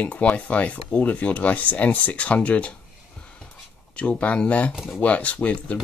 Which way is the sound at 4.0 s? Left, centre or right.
Left.